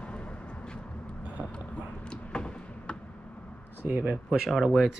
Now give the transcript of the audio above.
See if I push all the way.